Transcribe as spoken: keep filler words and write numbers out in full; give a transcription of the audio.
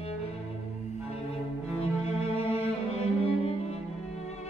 (no speech)